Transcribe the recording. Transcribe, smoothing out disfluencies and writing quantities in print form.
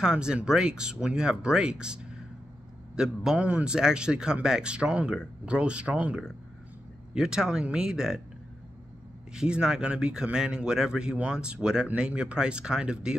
Times in breaks, when you have breaks, the bones actually come back stronger, grow stronger. You're telling me that he's not going to be commanding whatever he wants, whatever, name your price kind of deal?